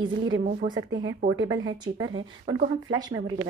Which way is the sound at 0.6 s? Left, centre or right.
Right.